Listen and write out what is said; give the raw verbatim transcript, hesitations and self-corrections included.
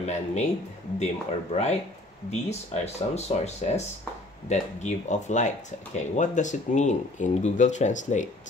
Man-made, dim or bright. These are some sources that give off light. Okay, what does it mean in Google Translate?